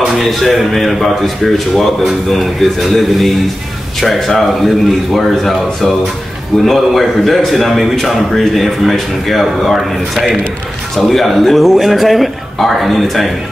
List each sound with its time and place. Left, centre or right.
0.2 s speech: centre